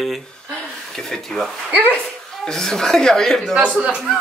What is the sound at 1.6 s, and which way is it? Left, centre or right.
Speech, centre.